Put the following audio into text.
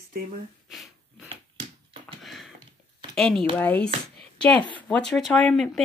Anyways, Jeff, what's retirement